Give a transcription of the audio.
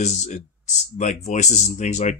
It's like voices and things like